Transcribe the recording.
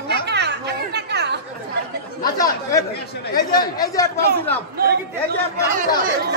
আচ্ছা, এই যে অ্যাডভান্স দিলাম, এই যে অ্যাডভান্স দিলাম।